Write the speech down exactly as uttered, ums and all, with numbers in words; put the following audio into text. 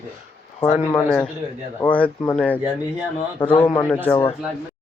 When মানে ওয়াহেদ মানে এক, রো মানে যাওয়া।